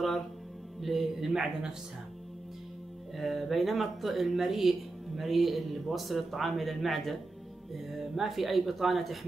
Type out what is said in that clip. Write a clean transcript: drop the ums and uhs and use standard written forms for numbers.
للمعدة نفسها. بينما المريء اللي بوصل الطعام إلى المعدة ما في أي بطانة تحميه.